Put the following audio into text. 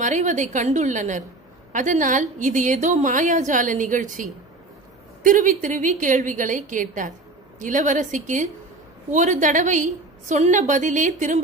மறைவதை கண்டுள்ளனர். அதனால் இது ஏதோ மாயாஜால நிகழ்ச்சி. திருவி திருவி கேள்விகளை கேட்டார். இளவரசிக்கு ஒரு தடவை சொன்ன பதிலே திரும்ப.